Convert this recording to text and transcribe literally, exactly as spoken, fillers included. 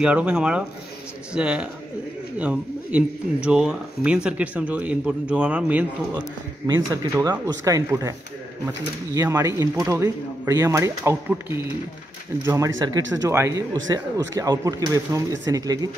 C R O में हमारा इन जो मेन सर्किट से हम जो इनपुट जो हमारा main main circuit होगा उसका इनपुट है, मतलब ये हमारी इनपुट होगी और ये हमारी आउटपुट की जो हमारी सर्किट से जो आएगी उससे उसके आउटपुट की वेवफॉर्म इससे निकलेगी।